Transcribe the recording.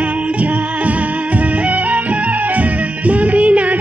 आउँछ। म बिना।